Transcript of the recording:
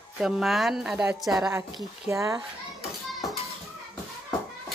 Teman ada acara akikah.